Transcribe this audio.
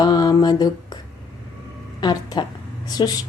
ಕಾಮಧುಕ್. ಅರ್ಥ: ಸೃಷ್ಟಿ.